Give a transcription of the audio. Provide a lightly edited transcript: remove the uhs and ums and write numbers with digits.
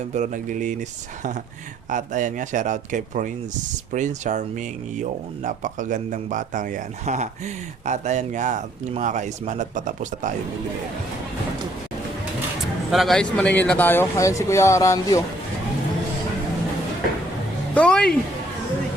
Pero naglilinis. At ayan nga, shout out kay Prince Charming, yun, napakagandang batang yan. At ayan nga, at yung mga kaisman, at patapos na tayo nililinis. Tara guys, maningil na tayo. Ayan si Kuya Randy oh. Toy!